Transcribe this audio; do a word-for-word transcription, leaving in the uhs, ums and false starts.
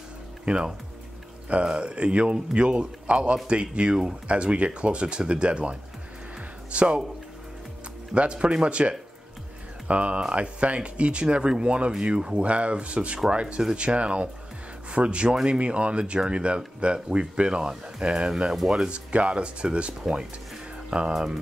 You know, uh, you'll, you'll, I'll update you as we get closer to the deadline. So that's pretty much it. Uh, I thank each and every one of you who have subscribed to the channel for joining me on the journey that, that we've been on and what has got us to this point. Um,